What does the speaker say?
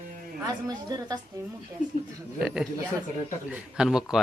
आज म्हणजे धरत असते मी मोठी असते. आणि मग काय?